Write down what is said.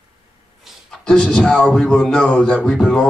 This is how we will know that we belong.